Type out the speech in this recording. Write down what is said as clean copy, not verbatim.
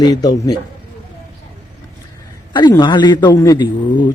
4 3နှစ်အဲ့ဒီ9 4 3နှစ်ဒီကို။